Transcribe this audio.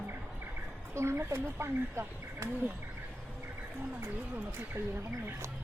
ตรงนั้นมันเป็นรูปปั้นกับไอ้นี่ นั่นมันอยู่มากี่ปีแล้วก็ไม่รู้